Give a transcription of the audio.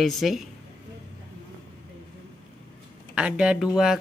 Ada dua.